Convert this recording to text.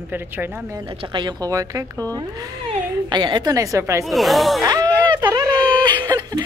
Temperature namin at saka yung coworker ko. Ayan, ito na yung surprise ko, guys. Ah, tarara!